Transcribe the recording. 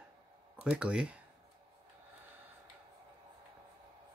Quickly.